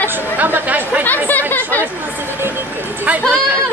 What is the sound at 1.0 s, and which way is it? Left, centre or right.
Speech, left.